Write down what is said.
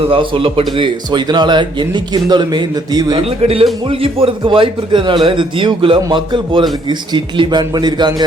சொல்லப்படுது. சோ இதனால என்னைக்கு இருந்தாலுமே இந்த தீவு கடலுக்கடியில மூழ்கி போறதுக்கு வாய்ப்பு இருக்கிறதுனால இந்த தீவுக்குள்ள மக்கள் போறதுக்கு ஸ்ட்ரிக்ட்லி பேன் பண்ணிருக்காங்க.